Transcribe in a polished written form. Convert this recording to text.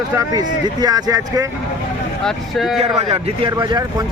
টাকা পিস। জিতিয়া আছে আজকে। আচ্ছা। জিতিয়ার বাজার, জিতিয়ার বাজার।